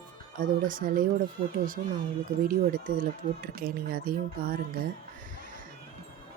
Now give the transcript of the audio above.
அதோட சிலையோட ஃபோட்டோஸும் நான் உங்களுக்கு வீடியோ எடுத்து இதில் போட்டிருக்கேன். நீங்கள் அதையும் பாருங்கள்.